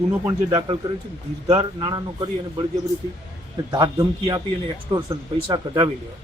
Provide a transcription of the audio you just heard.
ગુનો પણ જે દાખલ કરેલ છે, ધીરધાર નાણાંનો કરી અને બળજબરીથી ધાક ધમકી આપી અને એક્સટોર્શન પૈસા કઢાવી લેવા.